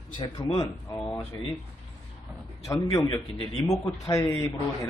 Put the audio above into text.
제품은 저희 전기 용접기 이제 리모컨 타입으로 되는.